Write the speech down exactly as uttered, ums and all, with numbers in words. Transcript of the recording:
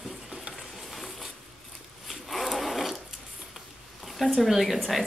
That's a really good size.